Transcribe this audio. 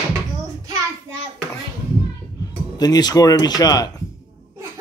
Goes past that line. Then you scored every shot.